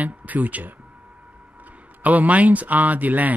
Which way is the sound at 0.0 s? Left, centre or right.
Right.